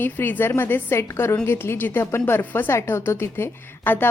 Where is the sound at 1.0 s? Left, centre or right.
Left.